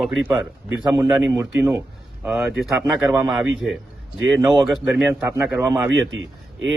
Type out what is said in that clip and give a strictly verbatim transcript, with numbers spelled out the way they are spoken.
ચોકડી પર બિરસા મુંડાની મૂર્તિનું અ, જે સ્થાપના કરવામાં આવી છે, જે નવ ઓગસ્ટ દરમિયાન સ્થાપના કરવામાં આવી હતી, એ.